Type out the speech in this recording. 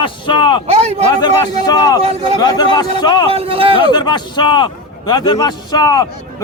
500, 2500, 2500, 2500, 2500।